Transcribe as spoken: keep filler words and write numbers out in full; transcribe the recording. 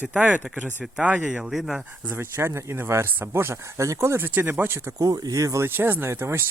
Вітаю, також світає ялина звичайна інверса. Боже, я ніколи в житті не бачив таку її величезною, тому що.